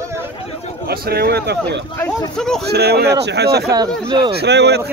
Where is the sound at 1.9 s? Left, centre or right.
Centre.